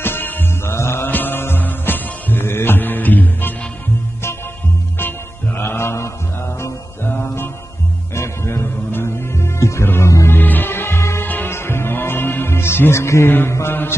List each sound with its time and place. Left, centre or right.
0.0 s music: left
5.6 s mantra: left
6.6 s music: left
10.2 s music: left
11.2 s music: left
11.5 s music: left
13.5 s mantra: left